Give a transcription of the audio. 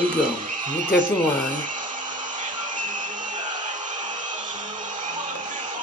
We go. Look at the line.